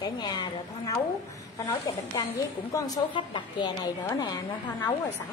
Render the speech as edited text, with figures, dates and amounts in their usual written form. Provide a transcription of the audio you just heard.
Cả nhà rồi Thoa nấu chè bánh canh với cũng có một số khách đặt chè này nữa nè, nên Thoa nấu rồi sẵn.